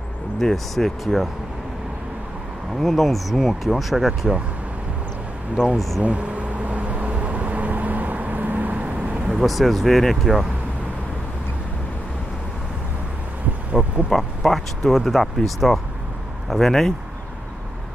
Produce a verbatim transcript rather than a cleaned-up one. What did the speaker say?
Vou descer aqui, ó. Vamos dar um zoom aqui, vamos chegar aqui, ó. Vamos dar um zoom. Pra vocês verem aqui, ó. Ocupa a parte toda da pista, ó. Tá vendo aí?